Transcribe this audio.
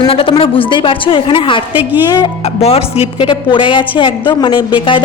তোমরা বুঝতেই পারছো, এখানে হাঁটতে গিয়ে বর স্লিপ কেটে পড়ে গেছে একদম, মানে বেকায়দা।